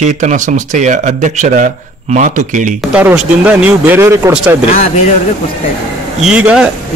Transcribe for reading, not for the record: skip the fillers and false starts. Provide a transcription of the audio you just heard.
ಚೇತನ ಸಂಸ್ಥೆಯ ಅಧ್ಯಕ್ಷರ ಮಾತು ಕೇಳಿ. 26 ವರ್ಷದಿಂದ ನೀವು ಬೇರೆಯವ್ರಿಗೆ ಕೊಡಿಸ್ತಾ ಇದ್ರಿ? ಬೇರೆಯವ್ರಿಗೆ ಕೊಡಿಸ್ತಾ ಇದ್ವಿ. ಈಗ.